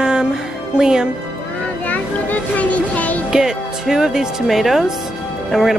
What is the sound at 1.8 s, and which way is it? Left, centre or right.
A child's voice, left.